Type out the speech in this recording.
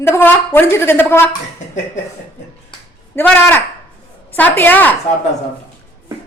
இந்த பக்கம் வா, ஒளிஞ்சிட்டு இருக்க, இந்த பக்கம் வா. இந்த வாடா வாடா. சாப்பிட்டியா? சாப்பிட்டான் சாப்பிட்டான்.